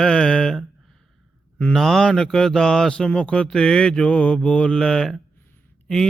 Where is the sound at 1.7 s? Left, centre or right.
Centre.